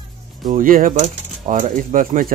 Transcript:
तो ये है बस, और इस बस में।